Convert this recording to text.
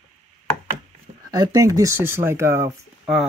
I think this is like a